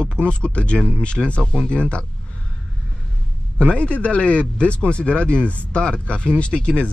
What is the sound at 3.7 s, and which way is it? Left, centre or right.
Speech, left.